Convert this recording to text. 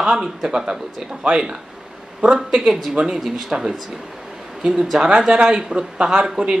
মিথ্যে কথা বলছে, এটা হয় না। প্রত্যেকের জীবনে এই জিনিসটা হয়েছে। কিন্তু যারা যারা এই প্রত্যাহার করে।